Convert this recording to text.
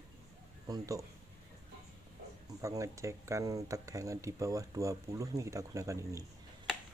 Untuk pengecekan tegangan di bawah 20 ini kita gunakan ini.